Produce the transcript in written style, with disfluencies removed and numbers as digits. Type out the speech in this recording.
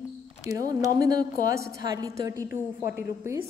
nominal cost. It's hardly 30 to 40 rupees.